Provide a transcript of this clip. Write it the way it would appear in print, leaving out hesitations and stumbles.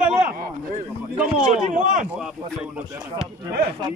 Come on. Shooting one.